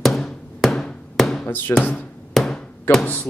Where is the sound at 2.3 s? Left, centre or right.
Centre.